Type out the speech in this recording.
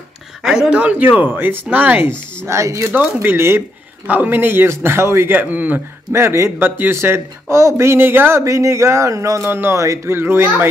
I told you, it's nice. You don't believe how many years now we get married, but you said, "Oh, vinegar, vinegar. No, no, no. It will ruin my